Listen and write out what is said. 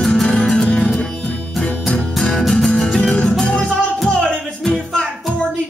To the boys all deployed, if it's me you're fighting for, need